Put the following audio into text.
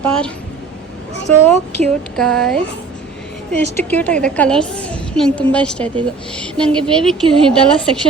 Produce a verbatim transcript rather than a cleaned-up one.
Bar so cute guys. ಎಷ್ಟು cute ಆಗಿದೆ colours. ನಂಗೆ ತುಂಬ ಇಷ್ಟ ಆಯ್ತು ಇದು. ನನಗೆ ಬೇಬಿ ಇದೆಲ್ಲ ಸೆಕ್ಷನ್.